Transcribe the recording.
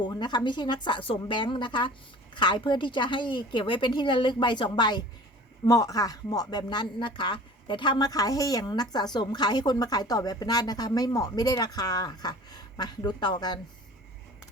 นะคะ ไม่ใช่นักสะสมแบงค์นะคะ ขายเพื่อที่จะให้เก็บไว้เป็นที่ระลึกใบสองใบ เหมาะค่ะ เหมาะแบบนั้นนะคะ แต่ถ้ามาขายให้อย่างนักสะสมขายให้คนมาขายต่อแบบเป็นนานะคะ ไม่เหมาะไม่ได้ราคาค่ะ มาดูต่อกัน